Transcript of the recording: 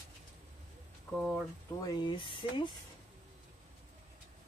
Corto esses.